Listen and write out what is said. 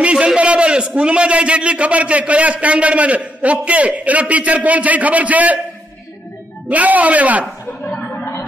Admission બરાબર છે, સ્કૂલમાં જાય છે એટલી ખબર છે, કયા સ્ટાન્ડર્ડમાં છે, ઓકે, એનો ટીચર કોણ છે એ ખબર છે? લાવો હવે વાત.